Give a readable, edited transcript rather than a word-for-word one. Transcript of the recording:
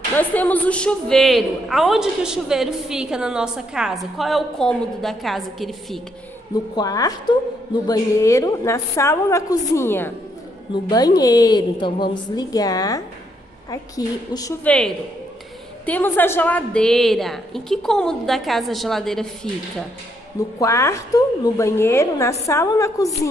Nós temos o chuveiro. Aonde que o chuveiro fica na nossa casa? Qual é o cômodo da casa que ele fica? No quarto, no banheiro, na sala ou na cozinha? No banheiro. Então, vamos ligar aqui o chuveiro. Temos a geladeira. Em que cômodo da casa a geladeira fica? No quarto, no banheiro, na sala ou na cozinha?